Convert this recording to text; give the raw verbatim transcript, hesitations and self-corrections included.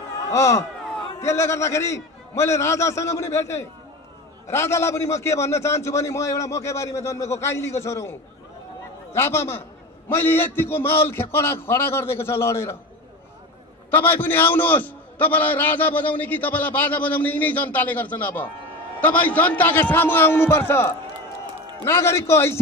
अँ त्यसले गर्दाखेरि मैले राजासँग पनि भेटेँ। राजालाई पनि म के भन्न चाहन्छु भने म एउटा मकैबारीमा जन्मेको काइलीको छोरो हुँ, झापामा। मैले यतिको माहौल कडा खडा गरिदिएको छ लडेर। तपाईँ पनि आउनुहोस्, तपाईँलाई राजा बजाउने कि तपाईँलाई बाजा बजाउने यिनै जनताले गर्छन्। अब तपाईँ जनताका सामु आउनुपर्छ, नागरिकको हैसियत।